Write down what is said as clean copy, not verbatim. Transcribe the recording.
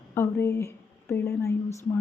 ಅವರೇ ಬೇಳೆನ ಯೂಸ್.